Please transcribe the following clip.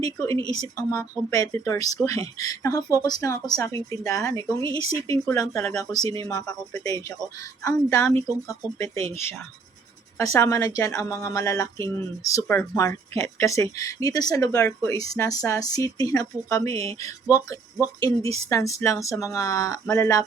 Hindi ko iniisip ang mga competitors ko eh. Naka-focus lang ako sa aking tindahan eh. Kung iisipin ko lang talaga kung sino yung mga kakompetensya ko, ang dami kong kakompetensya. Kasama na dyan ang mga malalaking supermarket. Kasi dito sa lugar ko is nasa city na po kami eh. Walk in distance lang sa mga malalapit.